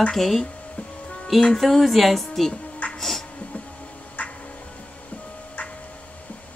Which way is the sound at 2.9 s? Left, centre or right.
Centre.